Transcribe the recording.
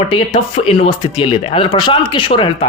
ಮಟ್ಟಿಗೆ ಟಫ್ ಎನ್ನುವ ಸ್ಥಿತಿಯಲ್ಲಿದೆ. ಆದರೆ ಪ್ರಶಾಂತ್ ಕಿಶೋರ್ ಹೇಳ್ತಾರೆ.